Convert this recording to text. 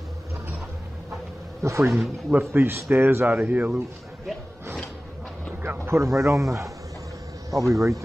If we can lift these stairs out of here, Luke. Yep. Gotta put them right on the, probably right